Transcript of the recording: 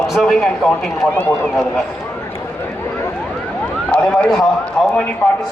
Observing and counting மட்டும் போட்டிருங்க அதில். அதே மாதிரி how many participants.